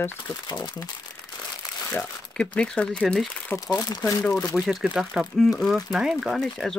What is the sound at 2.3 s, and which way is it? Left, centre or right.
Speech, centre.